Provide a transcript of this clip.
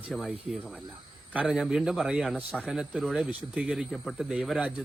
ഐഹികമല്ല. കാരണം ഞാൻ വീണ്ടും പറയുകയാണ്, സഹനത്തിലൂടെ വിശുദ്ധീകരിക്കപ്പെട്ട് ദൈവരാജ്യ.